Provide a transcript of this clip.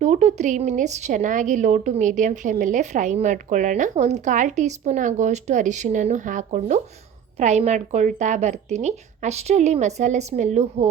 2 to 3 minutes ಚೆನ್ನಾಗಿ low to medium ಫ್ಲೇಮಲ್ಲೇ fry ಮಾಡ್ಕೊಳ್ಳೋಣ. ಒಂದು ಕಾಲು ಟೀ ಸ್ಪೂನ್ ಆಗುವಷ್ಟು ಅರಿಶಿನನೂ ಹಾಕ್ಕೊಂಡು ಫ್ರೈ ಮಾಡ್ಕೊಳ್ತಾ ಬರ್ತೀನಿ. ಅಷ್ಟರಲ್ಲಿ ಮಸಾಲೆ ಸ್ಮೆಲ್ಲು.